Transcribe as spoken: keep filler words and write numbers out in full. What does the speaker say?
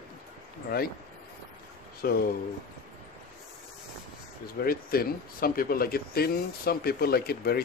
All right, so it's very thin. Some people like it thin, some people like it very